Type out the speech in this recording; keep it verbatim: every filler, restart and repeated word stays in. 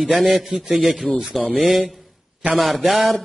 دیدن تیتر یک روزنامه، کمردرد.